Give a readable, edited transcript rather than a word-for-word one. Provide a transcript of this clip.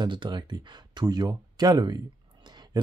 Send it directly to your gallery.